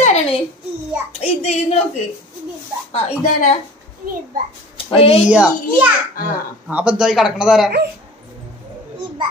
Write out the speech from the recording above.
ഇതാരാണ്? ഇത് നിങ്ങളൊക്കെ ഇതാരാ? ലിയ. അപ്പൊ ഇതായി കിടക്കണതാരാ?